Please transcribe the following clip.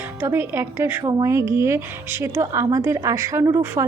তবে একটা সময়ে গিয়ে সে তো আমাদের আশানুরূপ ফল।